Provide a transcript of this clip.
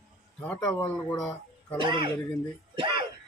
టాటా వాళ్ళని కూడా కలవడం జరిగింది.